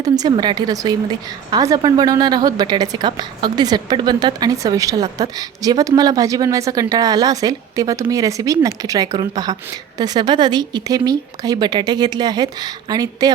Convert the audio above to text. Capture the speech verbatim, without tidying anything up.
तुमचे मराठी रसोईमध्ये. आज आपण बनवणार आहोत बटाट्याचे काप. अगदी झटपट बनतात आणि चविष्ट लागतात. जेव्हा तुम्हाला भाजी बनवायचा कंटाळा आला असेल तेव्हा तुम्ही ही रेसिपी नक्की ट्राय करून पहा. तर सर्वात आधी इथे मी काही बटाटे घेतले आहेत आणि ते.